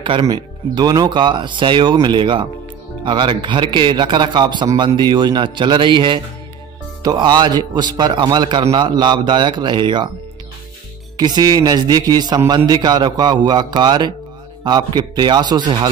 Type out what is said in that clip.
कर्मी दोनों का सहयोग मिलेगा। अगर घर के रखरखाव संबंधी योजना चल रही है तो आज उस पर अमल करना लाभदायक रहेगा। किसी नज़दीकी संबंधी का रुका हुआ कार्य आपके प्रयासों से हल।